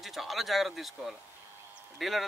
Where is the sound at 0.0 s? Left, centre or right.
Centre.